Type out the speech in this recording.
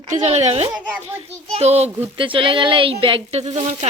ঘুরতে চলে যাবে তো, ঘুরতে চলে গেলে এই ব্যাগটা তো তোমার।